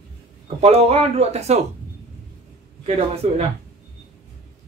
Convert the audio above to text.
Kepala orang duduk atas sauh. Okey, dah masuk dah.